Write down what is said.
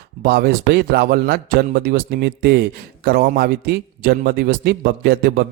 ભાવેશભાઈ રાવલના જન્મદિવસ નિમિત્તે કરવામાં આવી હતી. જન્મદિવસની ભવ્યાતિ ભવ્ય.